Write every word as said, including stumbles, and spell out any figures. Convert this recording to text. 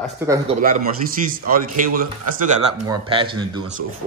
I still gotta hook up a lot of more. So you see all the cables. I still got a lot more patching to do and so forth.